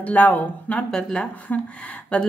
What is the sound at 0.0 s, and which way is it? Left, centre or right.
Speech, left.